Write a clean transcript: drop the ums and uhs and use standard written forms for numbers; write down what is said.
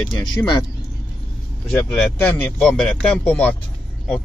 Egy ilyen simát, zsebre lehet tenni, van benne tempomat, ott.